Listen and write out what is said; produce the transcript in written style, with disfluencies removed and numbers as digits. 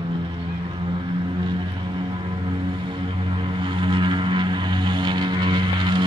(no speech)